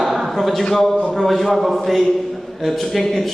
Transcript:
Poprowadziła go w tej przepięknej.